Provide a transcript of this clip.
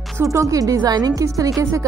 सूटों की डिज़ाइनिंग किस तरीके से।